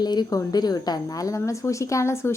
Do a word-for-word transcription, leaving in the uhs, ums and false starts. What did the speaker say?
പിള്ളേർ കൊണ്ടുവരും കേട്ടോ. എന്നാലും നമ്മൾ സൂക്ഷിക്കാനുള്ള സൂക്ഷിക്കും.